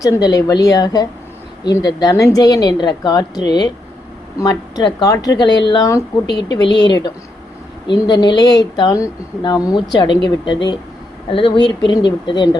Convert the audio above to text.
உச்சந்தலை வழியாக இந்த தனஞ்சயன் என்ற காற்று மற்ற காற்றுகளையெல்லாம் கூட்டிக்கிட்டு வெளியேறிடும். இந்த நிலையைத்தான் நாம் மூச்சு அடங்கிவிட்டது அல்லது உயிர் பிரிந்து விட்டது என்ற.